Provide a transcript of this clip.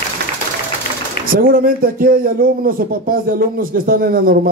Seguramente aquí hay alumnos o papás de alumnos que están en la normal.